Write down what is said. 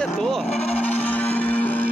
Setor.